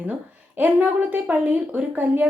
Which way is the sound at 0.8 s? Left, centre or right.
Right.